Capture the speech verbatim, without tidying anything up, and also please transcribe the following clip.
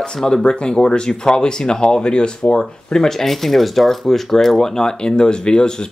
Some other BrickLink orders you've probably seen the haul videos for. Pretty much anything that was dark bluish gray or whatnot in those videos was